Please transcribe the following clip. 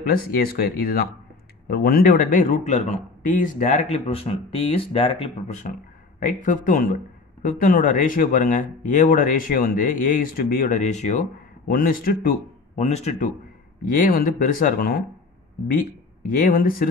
Plus A square. இதுதான் one divided by ரூட்டில் இருக்கணும். T is directly proportional, T is directly proportional, right? Fifth one, fifth ஒன்னோட ratio பாருங்கள். ஏவோட ratio வந்து ஏ is to பியோட ratio 1:2, 1:2. ஏ வந்து பெருசாக இருக்கணும், பி ஏ வந்து சிறு.